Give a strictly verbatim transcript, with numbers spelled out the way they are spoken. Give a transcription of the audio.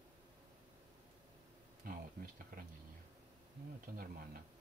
А, вот место хранения. Ну, это нормально.